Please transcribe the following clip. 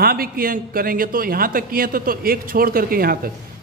भी किए करेंगे तो यहाँ तक किए तो एक छोड़ करके यहाँ तक।